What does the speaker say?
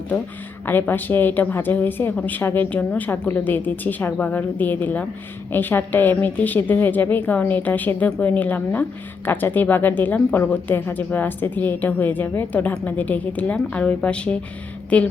আর এ পাশে এটা ভাজা হয়েছে, এখন শাকের জন্য শাকগুলো দিয়ে দিচ্ছি, শাক বাগার দিয়ে দিলাম। এই শাকটা এমনিতেই সিদ্ধ হয়ে যাবে, কারণ এটা সেদ্ধ করে নিলাম না, কাঁচাতেই বাগার দিলাম। পরবর্তী দেখা যাবে আস্তে ধীরে এটা হয়ে যাবে। তো ঢাকনা দিয়ে ঢেকে দিলাম। আর ওই পাশে তেল।